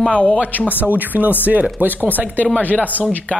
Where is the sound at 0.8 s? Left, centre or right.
Right.